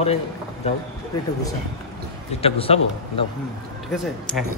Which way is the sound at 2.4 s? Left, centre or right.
Centre.